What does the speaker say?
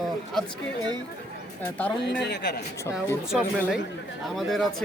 আজকে এই তারুণ্যের উৎসব মেলায় আমাদের আছে।